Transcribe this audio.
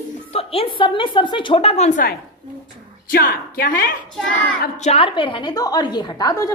तो इन सब में सबसे छोटा कौन सा है? 4। क्या है? 4। अब 4 पे रहने दो और ये हटा दो। जब।